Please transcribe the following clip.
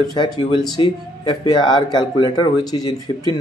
Website, you will see FAR calculator, which is in 15.